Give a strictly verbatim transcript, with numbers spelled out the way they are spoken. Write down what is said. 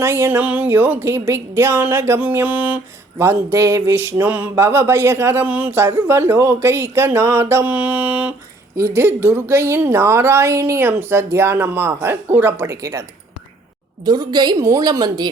நயனம் யோகிபிக்தியானகம்யம் வந்தே விஷ்ணும் பவபயஹரம் சர்வலோகைகநாதம். இது துர்கையின் நாராயணி அம்ச தியானமாக கூறப்படுகிறது. துர்கை மூலமந்திரம்.